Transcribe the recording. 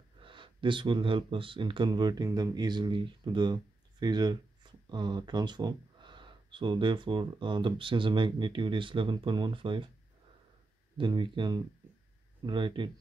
This will help us in converting them easily to the phasor transform. So therefore, since the magnitude is 11.15, then we can write it.